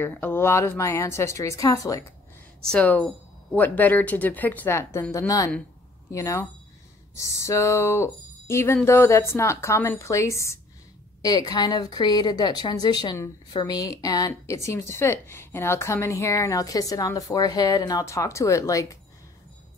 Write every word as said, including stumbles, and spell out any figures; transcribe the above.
A lot of my ancestry is Catholic. So what better to depict that than the nun, you know? So even though that's not commonplace, it kind of created that transition for me, and it seems to fit. And I'll come in here and I'll kiss it on the forehead and I'll talk to it like